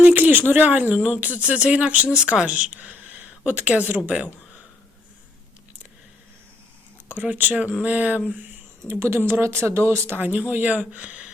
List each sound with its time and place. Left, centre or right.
0.0 s speech: right
7.1 s speech: right
8.9 s speech: right
10.2 s speech: right